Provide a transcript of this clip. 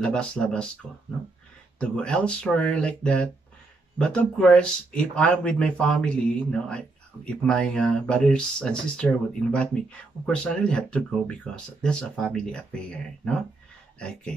Labas-labas ko, no? To go elsewhere like that. But of course, if I'm with my family, no, if my brothers and sister would invite me, of course I really have to go because that's a family affair, no? Okay.